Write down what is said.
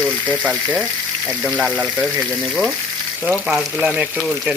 উল্টে পাল্টে একদম লাল লাল করে ভেজে নেব। তো মাছগুলো আমি একটু উল্টে।